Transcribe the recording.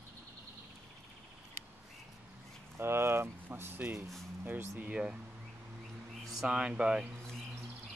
Let's see. There's the sign by